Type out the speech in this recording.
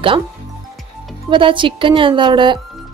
അപ്പോൾ ആ ചിക്കൻ ഞാൻ അവിടെ